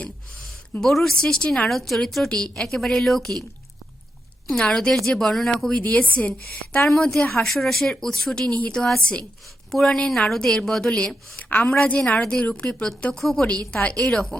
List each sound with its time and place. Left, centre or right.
0.8 s a woman's voice: centre
4.7 s a woman's voice: centre
5.8 s a woman's voice: left
6.8 s a woman's voice: centre